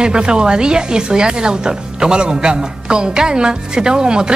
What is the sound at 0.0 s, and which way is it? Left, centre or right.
Music, right.